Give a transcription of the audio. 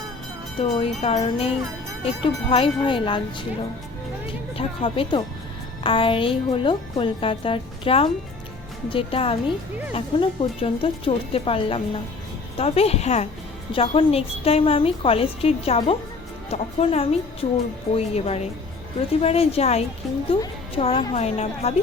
তো ওই কারণেই একটু ভয় ভয় লাগছিল, ঠিকঠাক হবে তো। আর এই হলো কলকাতার ট্রাম, যেটা আমি এখনও পর্যন্ত চড়তে পারলাম না। তবে হ্যাঁ, যখন নেক্সট টাইম আমি কলেজ স্ট্রিট যাব তখন আমি চড়বই। এবারে প্রতিবারে যাই কিন্তু চড়া হয় না, ভাবি।